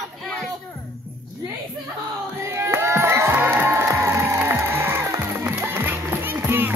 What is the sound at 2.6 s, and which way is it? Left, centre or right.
Music, right.